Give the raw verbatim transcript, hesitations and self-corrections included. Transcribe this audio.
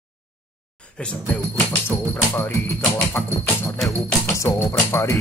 És el meu professor preferit de la facu, és el meu professor preferit.